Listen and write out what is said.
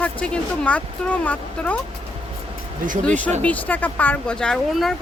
থাকছে কিন্তু মাত্র মাত্র 220 টাকা পার গজ। আর ওনার।